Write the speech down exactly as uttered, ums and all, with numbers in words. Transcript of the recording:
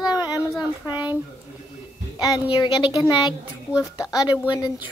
Amazon Prime, and you're gonna connect with the other wooden.